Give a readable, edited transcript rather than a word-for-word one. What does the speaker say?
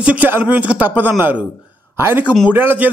శిక్ష అనుభవించక తప్పదన్నారు. ఆయనకు 3 ఏళ్ల జైలు.